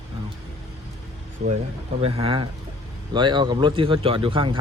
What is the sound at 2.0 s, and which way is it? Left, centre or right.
A man's voice, centre.